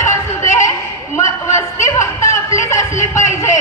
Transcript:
असू दे, वस्ती फक्त आपलीच असली पाहिजे.